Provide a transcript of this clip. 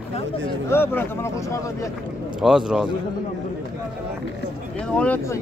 Hozir, hozir. Men olyapman.